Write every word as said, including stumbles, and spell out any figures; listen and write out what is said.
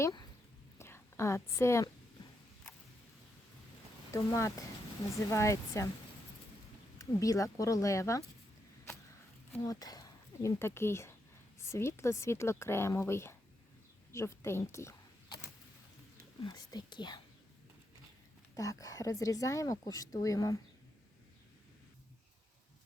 А це томат називається Біла королева. От, він такий світло-світло-кремовий, жовтенький. Ось такі. Так, розрізаємо, куштуємо.